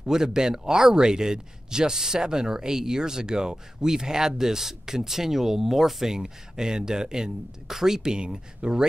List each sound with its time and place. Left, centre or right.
0.0 s speech: centre